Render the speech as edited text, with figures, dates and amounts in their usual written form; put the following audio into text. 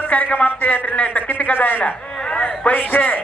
कार्यक्रम आमच्या यात्रेला नाही तर किती का जायला पैसे.